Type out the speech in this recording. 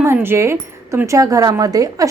म्हणजे तुमच्या घरामध्ये.